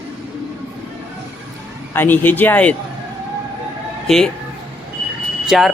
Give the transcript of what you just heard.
आणि हे जे आहेत हे चार.